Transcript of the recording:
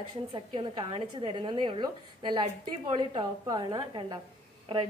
Collections ഒക്കെ ഒന്ന് കാണിച്ചു തരുന്നതേ ഉള്ളൂ. നല്ല അടിപൊളി ടോപ്പാണ് കണ്ടോ. റെഡ്.